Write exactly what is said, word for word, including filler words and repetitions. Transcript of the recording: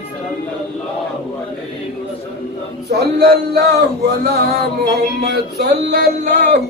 सल्लल्लाहु अला मुहम्मद सल्लल्लाहु।